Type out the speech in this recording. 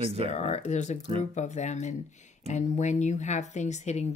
Exactly. There's a group of them, and when you have things hitting